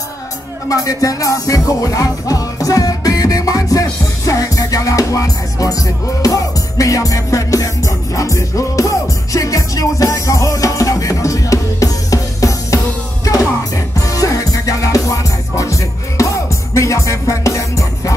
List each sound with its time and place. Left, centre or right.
0.7 s music: left